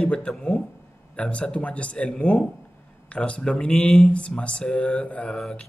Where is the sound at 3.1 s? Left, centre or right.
Centre.